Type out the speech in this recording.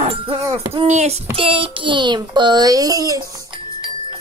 Mistaken, boys.